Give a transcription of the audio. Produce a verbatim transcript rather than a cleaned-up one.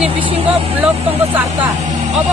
Bisingo block tongo charta. Obo.